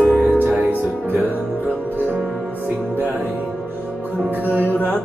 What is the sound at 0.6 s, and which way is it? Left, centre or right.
Music, right.